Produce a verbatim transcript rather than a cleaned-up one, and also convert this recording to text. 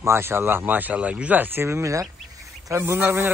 Maşallah maşallah. Güzel, sevimliler. Tabii bunlar beni